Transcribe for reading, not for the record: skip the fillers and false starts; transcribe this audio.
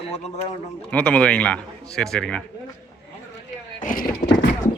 150 ரூபாய்ங்களா? சரி சரிங்கண்ணா.